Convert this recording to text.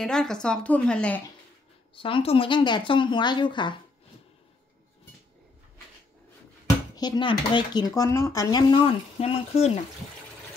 นอนก็ 2 ทุ่มหั่นแหละ 2 ทุ่มก็ยังแดดส่องหัวอยู่ค่ะ เฮ็ดน้ำไปไว้กินก่อนเนาะ อันยามนอน ยามกลางคืนน่ะ